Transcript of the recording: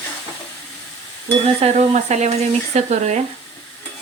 पूर्ण सर्व मसाल्यामध्ये मिक्स करूया.